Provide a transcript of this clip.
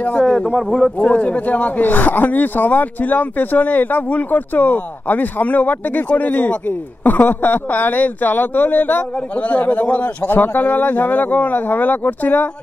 তোমার ভুল হচ্ছে। আমি সবার ছিলাম পেছনে, এটা ভুল করছো। আমি সামনে ওভারটেকই করিনি। আরে চলো তো, এটা সকালবেলা ঝামেলা করো না, ঝামেলা করছি না।